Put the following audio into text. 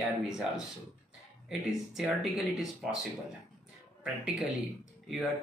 ARVs also. It is theoretically it is possible. Practically, you have